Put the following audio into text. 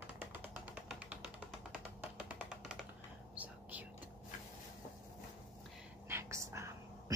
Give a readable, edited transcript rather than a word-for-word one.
So cute. Next,